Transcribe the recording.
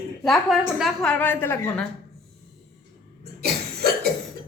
রাখো এখন, রাখো, আর বাড়িতে লাগবো না।